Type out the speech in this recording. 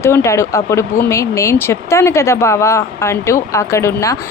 ఉంటాడు. అప్పుడు భూమి నేను చెప్తాను కదా బావా అంటూ అక్కడున్న.